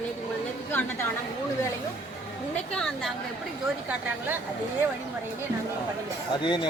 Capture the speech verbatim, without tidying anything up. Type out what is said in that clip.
நேற்றுக்கும் அன்னதானம் மூணு வேளையும். இன்னைக்கும் அந்த அங்கே எப்படி ஜோதி காட்டுறாங்களோ அதே வழிமுறையிலே நாங்களும் பண்ணிக்கிறோம். அதே.